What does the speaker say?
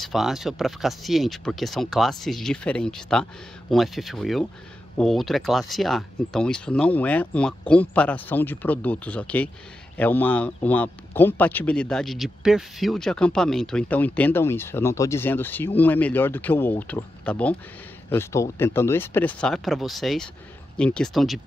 Fácil para ficar ciente, porque são classes diferentes, tá? Um é fifth wheel, o outro é classe A. Então isso não é uma comparação de produtos, ok? É uma compatibilidade de perfil de acampamento. Então entendam isso. Eu não estou dizendo se um é melhor do que o outro, tá bom? Eu estou tentando expressar para vocês em questão de